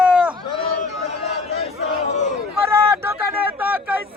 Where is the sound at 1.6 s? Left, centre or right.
Left.